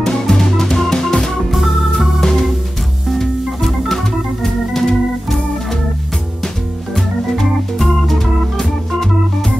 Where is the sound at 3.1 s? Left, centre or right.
Centre.